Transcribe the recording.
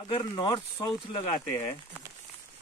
अगर north south लगाते हैं।